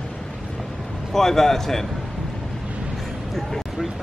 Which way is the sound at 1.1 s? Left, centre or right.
Centre.